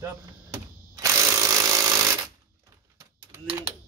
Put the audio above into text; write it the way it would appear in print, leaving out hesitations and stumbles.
Up. And then